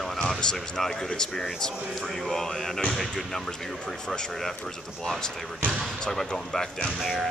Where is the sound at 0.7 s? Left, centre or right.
Centre.